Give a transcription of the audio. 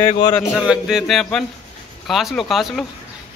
एक और अंदर रख देते हैं अपन। खास लो खास लो।